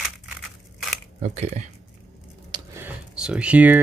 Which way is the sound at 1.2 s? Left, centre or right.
Right.